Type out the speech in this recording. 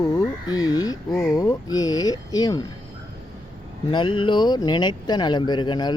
U E O A M. நல்லோர் நினைத்த நலம் பெறுக.